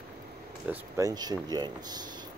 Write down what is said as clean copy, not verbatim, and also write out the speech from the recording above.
Suspension James.